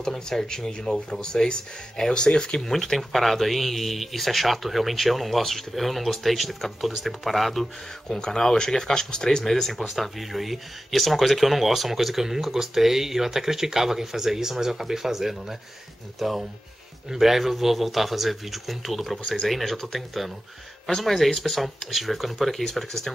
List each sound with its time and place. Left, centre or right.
0.0 s speech: centre
2.6 s speech: centre
8.2 s speech: left
9.7 s speech: centre
22.6 s speech: centre